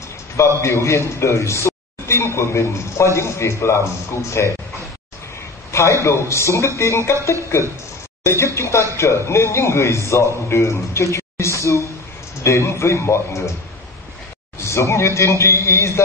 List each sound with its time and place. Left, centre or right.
0.6 s a man's voice: left
5.7 s a sound: left
6.0 s a man's voice: left
8.2 s a woman's voice: left
14.6 s a man's voice: left